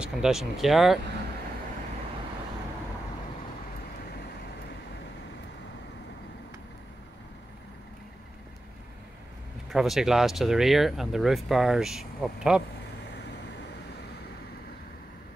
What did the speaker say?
Condition car. There's privacy glass to the rear and the roof bars up top.